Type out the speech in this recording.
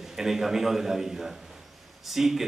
En el camino de la vida. Sí que